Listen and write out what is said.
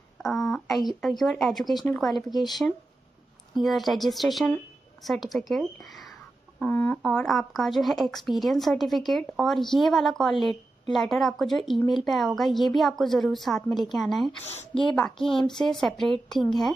Your educational qualification, your registration certificate और आपका जो है एक्सपीरियंस सर्टिफिकेट, और ये वाला कॉल लेटर आपको जो ईमेल पे आया होगा ये भी आपको ज़रूर साथ में लेके आना है। ये बाकी एम्स से सेपरेट थिंग है।